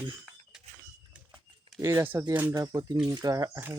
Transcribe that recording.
এই রাস্তা দিয়ে আমরা প্রতিনিয়ত আসা।